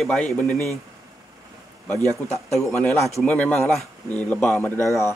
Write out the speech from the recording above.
Baik benda ni bagi aku tak teruk mana lah. Cuma memang lah ni lebam ada darah.